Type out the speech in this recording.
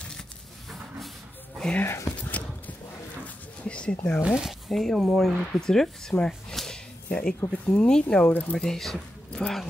Ja, wat is dit nou, hè? Heel mooi bedrukt, maar ja, ik heb het niet nodig. Maar deze bank.